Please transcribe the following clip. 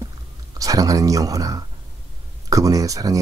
사랑하는 영혼아, 그분의 사랑에